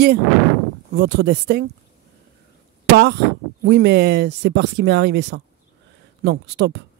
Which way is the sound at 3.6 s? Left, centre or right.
Right.